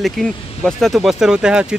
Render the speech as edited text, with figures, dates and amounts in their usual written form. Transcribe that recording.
लेकिन बस्तर तो बस्तर होता है।